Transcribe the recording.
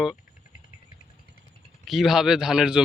কিভাবে ধানের জমি।